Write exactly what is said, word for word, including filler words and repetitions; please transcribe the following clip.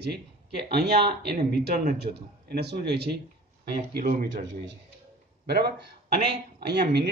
છે કે અહીંયા એને મીટર નથી જોતું, એને શું જોઈએ છે? અહીંયા કિલોમીટર જોઈએ છે, બરાબર? અને અહીંયા મિનિટ.